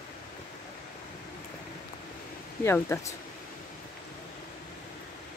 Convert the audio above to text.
Ia uitați.